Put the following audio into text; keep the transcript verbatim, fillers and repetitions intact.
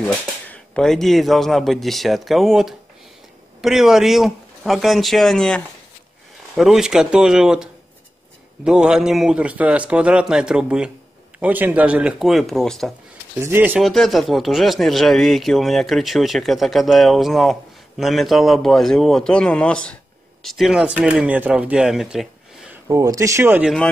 По идее должна быть десятка. Вот. Приварил окончание. Ручка тоже вот, долго не мудрствуя, с квадратной трубы. Очень даже легко и просто. Здесь вот этот вот уже с нержавейки у меня крючочек. Это когда я узнал на металлобазе. Вот он у нас четырнадцать миллиметров в диаметре. Вот. Еще один момент.